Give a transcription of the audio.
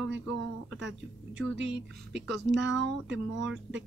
Ago that you did, because now the more the